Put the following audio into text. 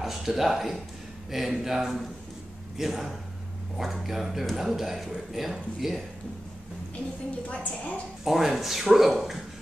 Today, and you know, I could go and do another day's work now, yeah. Anything you'd like to add? I am thrilled.